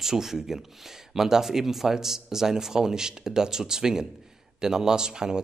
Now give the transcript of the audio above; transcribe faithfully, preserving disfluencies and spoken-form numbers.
Zufügen. Man darf ebenfalls seine Frau nicht dazu zwingen, denn Allah subhanahu wa